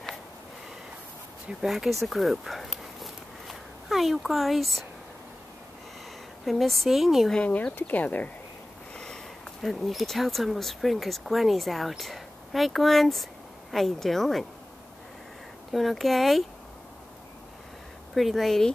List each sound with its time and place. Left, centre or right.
1.6 s speech: centre
6.4 s speech: centre
7.3 s speech: left
8.9 s speech: centre
15.7 s speech: centre
18.1 s speech: centre